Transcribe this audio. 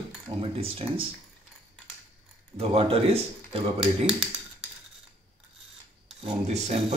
From a distance, the water is evaporating from this sample.